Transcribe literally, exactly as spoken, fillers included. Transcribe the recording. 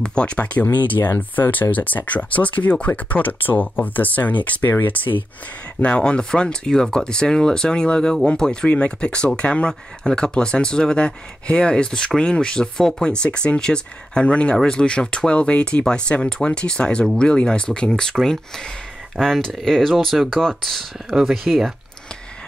watch back your media and photos, et cetera. So let's give you a quick product tour of the Sony Xperia T. Now on the front you have got the Sony, Sony logo, one point three megapixel camera and a couple of sensors over there. Here is the screen, which is a four point six inches and running at a resolution of twelve eighty by seven twenty, so that is a really nice looking screen. And it has also got over here